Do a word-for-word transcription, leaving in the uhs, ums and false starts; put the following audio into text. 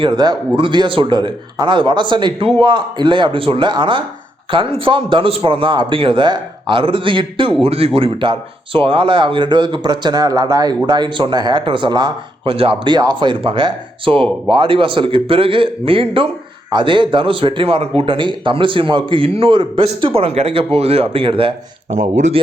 அப்படிங்கிறத உறுதியாக சொல்லிட்டாரு. ஆனால் அது வடசென்னை டூவா இல்லையா அப்படின்னு சொல்ல, ஆனால் கன்ஃபார்ம் தனுஷ் படம் தான் அப்படிங்கிறத அறுதியிட்டு உறுதி கூறிவிட்டார். ஸோ அதனால் அவங்க ரெண்டு பேருக்கு பிரச்சனை லடாய் உடாயின்னு சொன்ன ஹேட்டர்ஸ் எல்லாம் கொஞ்சம் அப்படியே ஆஃப் ஆகிருப்பாங்க. ஸோ வாடிவாசலுக்கு பிறகு மீண்டும் அதே தனுஷ் வெற்றிமாறன் கூட்டணி தமிழ் சினிமாவுக்கு இன்னொரு பெஸ்ட் படம் கிடைக்க போகுது அப்படிங்கிறத நம்ம உறுதியாக.